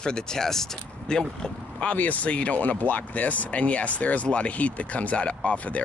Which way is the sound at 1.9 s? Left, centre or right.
Left.